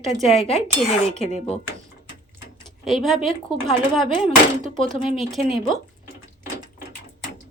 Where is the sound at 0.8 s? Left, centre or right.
Left.